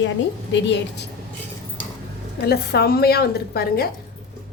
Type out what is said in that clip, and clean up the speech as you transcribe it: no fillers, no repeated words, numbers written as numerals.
Biryani ready ஆயிடுச்சு. நல்லா செம்மையாக வந்துருக்கு பாருங்கள்.